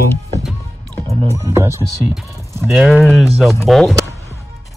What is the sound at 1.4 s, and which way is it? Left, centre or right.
Speech, centre.